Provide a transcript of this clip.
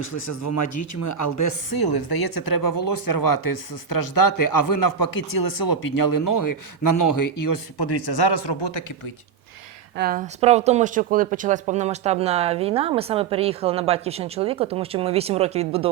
Залишилися з двома дітьми, але де сили? Здається, треба волосся рвати, страждати, а ви навпаки ціле село підняли ноги на ноги. І ось подивіться, зараз робота кипить. Справа в тому, що коли почалась повномасштабна війна, ми саме переїхали на батьківщину чоловіка, тому що ми 8 років відбудовували.